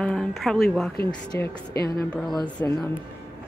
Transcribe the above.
Probably walking sticks and umbrellas in them.